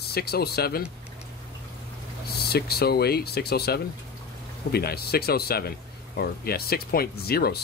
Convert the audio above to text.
607, 608, 607 will be nice. 607, or yeah, 6.07.